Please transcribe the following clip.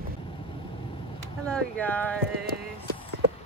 Hello, you guys.